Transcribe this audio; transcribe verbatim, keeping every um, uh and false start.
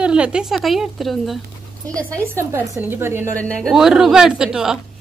தெரியல. தேசா கையை எடுத்துட்டு வந்த. இல்ல, சைஸ் கம்பேரிசன் இங்க பாரு, என்னோட நகை. ஒரு ரூபாய் எடுத்துட்டு வா.